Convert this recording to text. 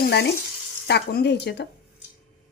शेंगदाणे टाकून घ्यायचे. तर.